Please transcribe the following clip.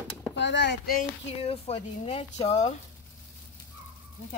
Father, I thank you for the nature.